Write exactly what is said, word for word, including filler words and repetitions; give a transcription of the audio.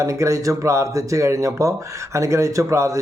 അനുഗ്രഹിച്ചും പ്രാർത്ഥിച്ചു കഴിഞ്ഞപ്പോൾ അനുഗ്രഹിച്ചു പ്രാർത്ഥിച്ചു.